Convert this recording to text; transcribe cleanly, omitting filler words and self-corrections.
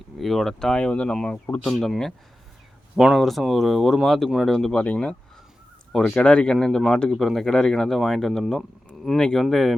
இதோட தாயை வந்து நம்ம கொடுத்துருந்தோம்ங்க. போன வருஷம் ஒரு மாதத்துக்கு முன்னாடி வந்து பார்த்திங்கன்னா ஒரு கிடாரி கன்று, இந்த மாட்டுக்கு பிறந்த கிடாரி கன்று தான் வாங்கிட்டு வந்திருந்தோம். இன்றைக்கி வந்து.